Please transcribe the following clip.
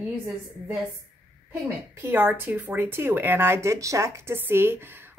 Uses this pigment, PR242, and I did check to see.